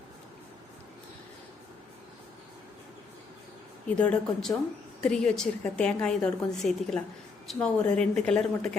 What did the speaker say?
இதோட கொஞ்சம் திருகி வச்சுருக்க தேங்காய் இதோட கொஞ்சம் சேர்த்திக்கலாம். சும்மா ஒரு 2 கலர் மட்டும்.